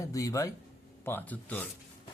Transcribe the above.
2/5 উত্তর।